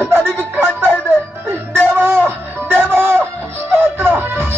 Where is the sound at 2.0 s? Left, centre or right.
Right.